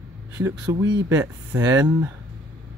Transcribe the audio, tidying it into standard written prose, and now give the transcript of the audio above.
She looks a wee bit thin.